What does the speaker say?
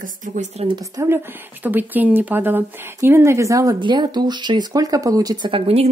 С другой стороны поставлю, чтобы тень не падала. Именно вязала для души. Сколько получится, как бы не.